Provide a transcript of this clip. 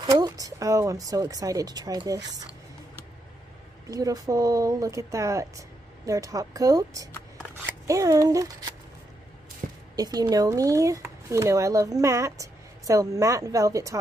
Coat. Oh, I'm so excited to try this. Beautiful. Look at that. Their top coat. And if you know me, you know I love matte. So matte velvet top.